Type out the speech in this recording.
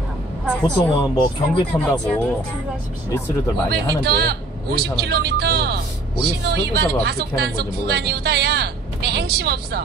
보통은 뭐 경비 턴다고 리스를 많이 하는데 50km 우리 신호 위반 과속 설계사가 그렇게 하는 건지 단속 구간 몰라도. 이후다야. 맹심 없어.